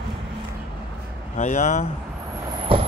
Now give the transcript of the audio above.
係啊。